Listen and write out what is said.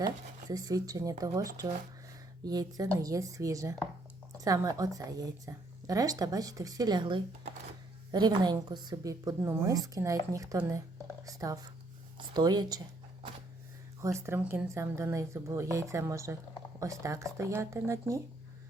Це свідчення того, що яйце не є свіже. Саме оце яйце. Решта, бачите, всі лягли рівненько собі по дну миски, навіть ніхто не став стоячи гострим кінцем донизу, бо яйце може ось так стояти на дні.